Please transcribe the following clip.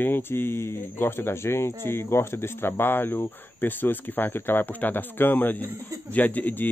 Gente gosta da gente, gosta desse trabalho, pessoas que fazem aquele trabalho por trás das câmeras, de